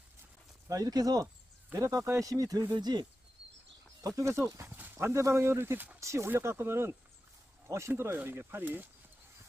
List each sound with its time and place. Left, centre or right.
0.7 s speech: right
2.7 s speech: right
4.2 s speech: right